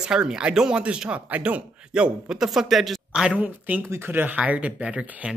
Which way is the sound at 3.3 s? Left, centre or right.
Right.